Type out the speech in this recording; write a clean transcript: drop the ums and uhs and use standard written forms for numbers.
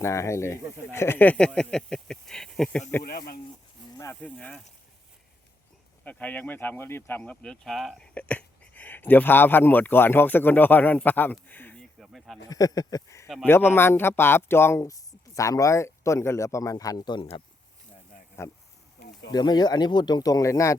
นาให้เลย โฆษณาให้เรียบร้อยเลยเราดูแล้วมันน่าทึ่งนะ ถ้าใครยังไม่ทำก็รีบทำครับ เดี๋ยวช้า เดี๋ยวพาพันหมดก่อนของสกลนครพันฟาร์ม ปีนี้เกือบไม่ทันครับถ้ามา เหลือประมาณถ้าป๋าจอง300ต้นก็เหลือประมาณ1,000ต้นครับ ได้ได้ครับ ครับ ต้องจอง เหลือไม่เยอะอันนี้พูดตรงๆเลยน่า